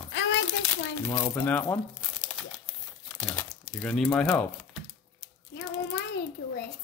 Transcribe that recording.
I want this one. You want to open that one? Yeah. Yeah. You're going to need my help. No, I want to do it.